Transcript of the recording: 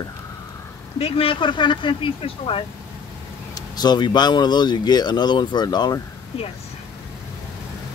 Big Mac, quarter pounder, 10-piece fish for life. So if you buy one of those, you get another one for $1? Yes.